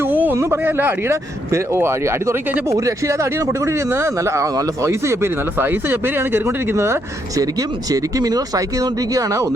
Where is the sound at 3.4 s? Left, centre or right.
Right.